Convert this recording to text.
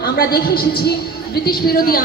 আমরা দেখে এসেছি ব্রিটিশ বিরোধী।